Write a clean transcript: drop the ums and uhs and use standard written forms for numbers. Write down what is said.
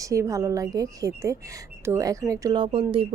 ভালো লাগে খেতে। তো এখন একটু লবণ দিব।